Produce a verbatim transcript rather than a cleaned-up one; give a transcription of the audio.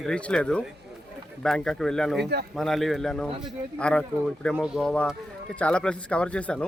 Reach లేదు. Bangkok వెళ్ళాను, మనాలి వెళ్ళాను, అరకు, ఇప్పుడేమో గోవా, ఇంకా చాలా ప్లేసెస్ కవర్ చేశాను.